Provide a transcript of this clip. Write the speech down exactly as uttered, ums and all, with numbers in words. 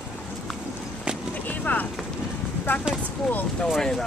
But Ava, back at school. Don't worry about